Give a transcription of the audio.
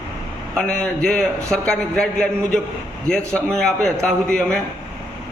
અને જે સરકારની ગાઈડલાઈન મુજબ જે સમય આપે ત્યાં સુધી અમે.